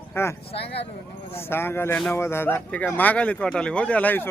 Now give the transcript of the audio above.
हा, सांगायला 90,000. ते काय मागायलेत वाटाले हो द्यायला.